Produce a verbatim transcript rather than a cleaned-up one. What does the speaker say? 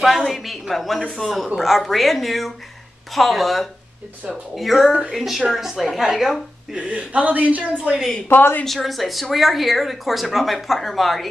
Finally meet my wonderful, so cool. our brand new Paula. Yeah, it's so old. Your insurance lady. How'd you go? Paula the insurance lady. Paula the insurance lady. So we are here. And of course, I brought my partner Marty.